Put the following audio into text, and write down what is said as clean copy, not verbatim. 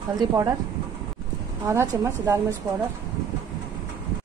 हल्दी पाउडर, आधा चम्मच लाल मिर्च पाउडर।